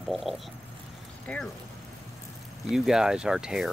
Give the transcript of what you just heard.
Terrible. You guys are terrible.